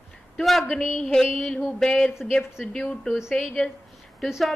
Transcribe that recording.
To Agni, hail, who bears gifts due to sages. To